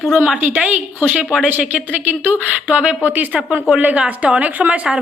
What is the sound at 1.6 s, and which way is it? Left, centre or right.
A woman's voice, right.